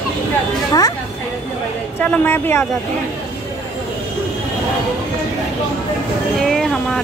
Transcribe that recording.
हाँ चलो मैं भी आ जाती हूँ। ये हमारे।